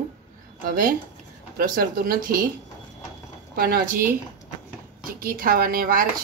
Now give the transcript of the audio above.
હવે પ્રસરતું નથી, પણ હજી ચીક્કી થવાને વાર છે.